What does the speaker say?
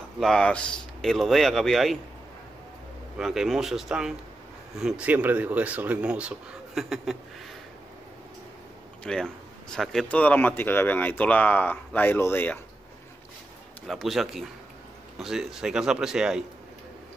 Las elodeas que había ahí. Vean que hermosos están. Siempre digo eso, lo hermoso. Vean, saqué toda la matica que habían ahí, toda la elodea. La puse aquí. No sé si se alcanza a apreciar ahí.